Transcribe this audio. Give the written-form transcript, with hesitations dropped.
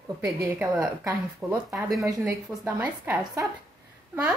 Eu peguei aquela, o carrinho ficou lotado, eu imaginei que fosse dar mais caro, sabe? Mas